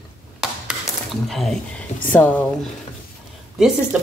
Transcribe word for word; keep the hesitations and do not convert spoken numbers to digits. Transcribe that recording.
Okay, so this is the